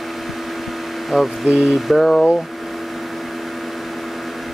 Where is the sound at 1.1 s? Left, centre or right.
Centre.